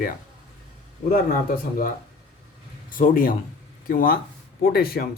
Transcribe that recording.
उदाहरणार्थ समजा सोडियम किंवा पोटॅशियम.